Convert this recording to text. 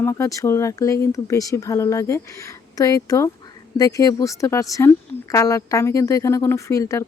মাখা ঝোল রাখলে কিন্তু বেশি ভালো লাগে। তো এই তো দেখে বুঝতে পারছেন কালারটা। আমি কিন্তু এখানে কোনো ফিল্টার